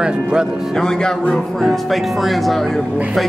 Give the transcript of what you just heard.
Friends with brothers. Y'all ain't got real friends. Fake friends out here, boy. Fake.